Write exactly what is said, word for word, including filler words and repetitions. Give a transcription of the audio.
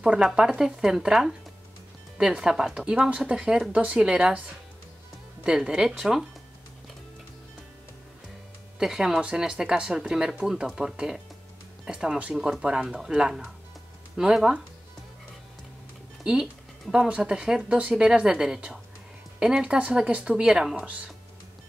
Por la parte central del zapato y vamos a tejer dos hileras del derecho. Tejemos en este caso el primer punto porque estamos incorporando lana nueva y vamos a tejer dos hileras del derecho. En el caso de que estuviéramos